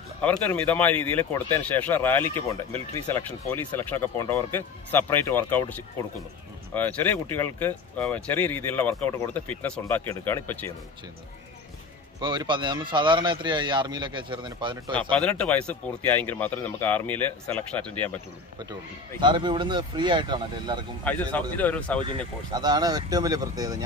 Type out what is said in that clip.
അവർക്കൊരു മിതമായ രീതിയിൽ കൊടുത്തതിന് ശേഷം റാലിക്ക് പോകേണ്ട, military selection, police selection ഒക്കെ പോകേണ്ടവർക്ക് സെപ്പറേറ്റ് വർക്കൗട്ട് കൊടുക്കുന്നു. ചെറിയ കുട്ടികൾക്ക് ചെറിയ രീതിയിലുള്ള വർക്കൗട്ട് കൊടുത്ത് ഫിറ്റ്നസ് ഉണ്ടാക്കിയെടുക്കുകയാണ് ഇപ്പോൾ ചെയ്യുന്നത്. ഇപ്പോൾ ഒരു നമ്മൾ സാധാരണ എത്രയായി ആർമിയിലൊക്കെ ചേർന്നതിന്? 18 വയസ്സ്. 18 വയസ്സ് പൂർത്തിയായെങ്കിൽ മാത്രമേ നമുക്ക് ആർമിയിൽ സെലക്ഷൻ അറ്റൻഡ് ചെയ്യാൻ പറ്റുള്ളൂ. സാർ ഇപ്പോൾ ഇവിടുന്ന് ഫ്രീ ആയിട്ടാണല്ലേ എല്ലാവർക്കും? ഇതൊരു സൗജന്യ കോഴ്സ്. അതാണ് ഏറ്റവും വലിയ പ്രത്യേകത.